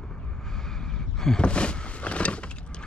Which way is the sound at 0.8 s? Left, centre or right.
Centre.